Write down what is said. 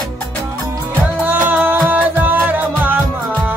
Ya Zara mama.